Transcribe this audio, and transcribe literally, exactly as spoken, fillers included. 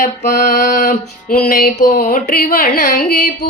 உன்னை போற்றி வணங்கி.